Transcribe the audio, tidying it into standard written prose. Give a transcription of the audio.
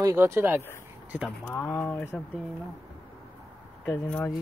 We go to the mall or something, you know? Because, you know, you.